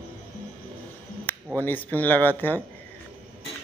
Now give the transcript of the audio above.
ওখানে স্প্রিং লাগাতে হয়।